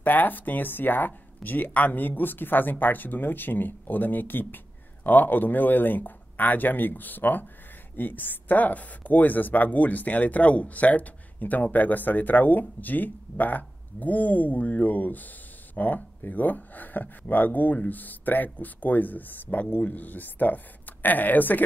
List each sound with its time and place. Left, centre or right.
0.0 s a woman's voice: left